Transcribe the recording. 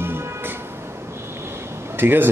ঠিক আছে।